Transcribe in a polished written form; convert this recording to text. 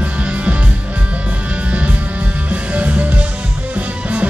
(no speech)